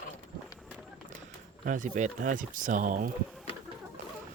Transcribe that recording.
51 52.